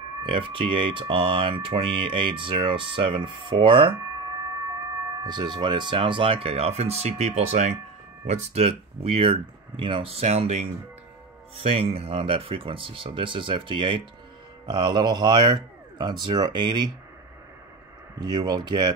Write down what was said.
FT8 on 28074. This is what it sounds like. I often see people saying, what's the weird, you know, sounding thing on that frequency? So this is FT8. A little higher on 080. You will get